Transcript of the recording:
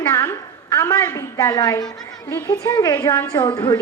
নাম আমার বিদ্যালয়, লিখেছেন রেজওয়ান চৌধুরী।